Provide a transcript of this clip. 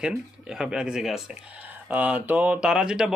সব এক জায়গায় আছে। তো তারা যেটা